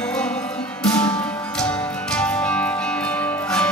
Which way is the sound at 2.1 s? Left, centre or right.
Centre.